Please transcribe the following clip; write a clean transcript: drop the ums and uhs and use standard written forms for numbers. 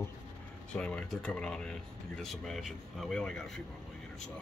So anyway, they're coming on in. You can just imagine. We only got a few more units left.